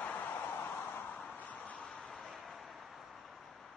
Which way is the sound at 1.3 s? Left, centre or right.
Left.